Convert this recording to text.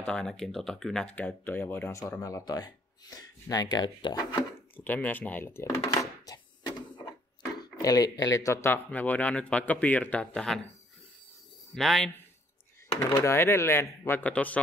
Ainakin kynät käyttöön ja voidaan sormella tai näin käyttää, kuten myös näillä tietenkin sitten. Eli me voidaan nyt vaikka piirtää tähän näin. Me voidaan edelleen, vaikka tuossa